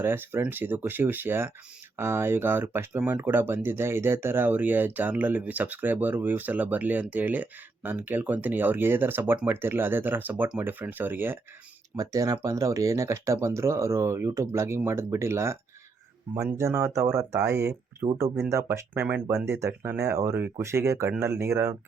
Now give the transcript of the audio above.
Friends, ಇದು ಖುಷಿ ವಿಷಯ. ಈಗ ಅವ್ರಿಗೆ ಫಸ್ಟ್ ಪೇಮೆಂಟ್ ಕೂಡ ಬಂದಿದೆ. ಇದೇ ಥರ ಅವರಿಗೆ ಚಾನಲಲ್ಲಿ ಸಬ್ಸ್ಕ್ರೈಬರು, ವ್ಯೂಸ್ ಎಲ್ಲ ಬರಲಿ ಅಂತೇಳಿ ನಾನು ಕೇಳ್ಕೊತೀನಿ. ಅವ್ರಿಗೆ ಇದೇ ಥರ ಸಪೋರ್ಟ್ ಮಾಡ್ತಿರಲ್ಲ, ಅದೇ ಥರ ಸಪೋರ್ಟ್ ಮಾಡಿ ಫ್ರೆಂಡ್ಸ್ ಅವರಿಗೆ. ಮತ್ತೇನಪ್ಪ ಅಂದರೆ, ಅವ್ರು ಏನೇ ಕಷ್ಟ ಬಂದರೂ ಅವರು ಯೂಟ್ಯೂಬ್ ಬ್ಲಾಗಿಂಗ್ ಮಾಡೋದು ಬಿಟ್ಟಿಲ್ಲ. ಮಂಜುನಾಥ್ ಅವರ ತಾಯಿ ಯೂಟ್ಯೂಬಿಂದ ಫಸ್ಟ್ ಪೇಮೆಂಟ್ ಬಂದಿದ ತಕ್ಷಣವೇ ಅವ್ರ ಖುಷಿಗೆ ಕಣ್ಣಲ್ಲಿ ನೀರು.